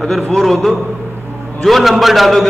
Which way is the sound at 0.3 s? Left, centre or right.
Centre.